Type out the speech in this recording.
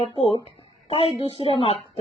पोट काय दुसरं मागतं.